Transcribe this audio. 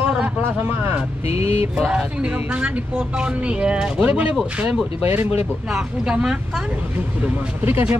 Remplah sama ati, pelak ati. Sing di tangan dipoto nih. Iya. Boleh, boleh, Bu. Sekalian, Bu, dibayarin boleh, Bu. Lah, aku udah makan. Aduh, udah makan. Tadi kasih.